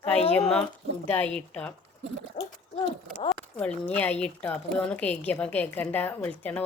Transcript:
കയ്യുമ്മ ഇതായിട്ടോ, വെളിഞ്ഞായിട്ടോ. അപ്പോൾ ഒന്ന് കേക്കി, അപ്പം കേൾക്കണ്ട വെളിച്ചെണ്ണ.